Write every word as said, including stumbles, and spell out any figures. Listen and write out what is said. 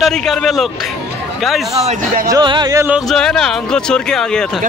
करवे लोग गाइस जो है ये लोग जो है ना हमको छोड़ के आ गया था।